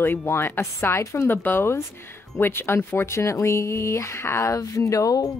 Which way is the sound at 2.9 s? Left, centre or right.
Left.